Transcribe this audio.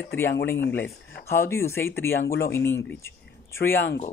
Triángulo en inglés? How do you say triángulo in English? Triangle.